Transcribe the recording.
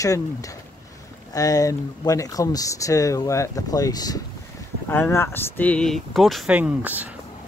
When it comes to the police, and that's the good things.